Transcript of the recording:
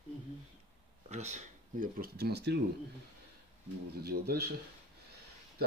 Раз. Ну, я просто демонстрирую. Не буду делать дальше.